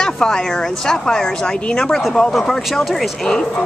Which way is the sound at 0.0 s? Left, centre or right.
Centre.